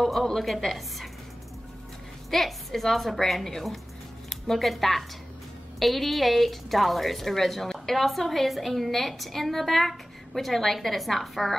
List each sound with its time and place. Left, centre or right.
0.0 s a woman's voice: centre
2.3 s a woman's voice: centre